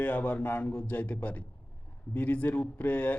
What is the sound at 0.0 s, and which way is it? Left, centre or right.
Speech, left.